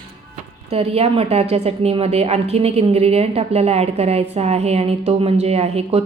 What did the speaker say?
तर या मटारच्या चटणीमध्ये आणखीन एक इन्ग्रेडियंट आपल्याला ॲड करायचा आहे आणि तो म्हणजे आहे.